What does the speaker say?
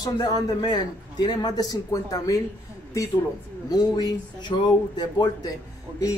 On Demand tiene más de 50,000 títulos, movie, show, deporte. Y